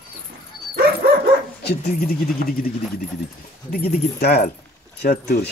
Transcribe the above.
شد قدي قدي قدي قدي قدي قدي قدي قدي قدي قدي، تعال شطور.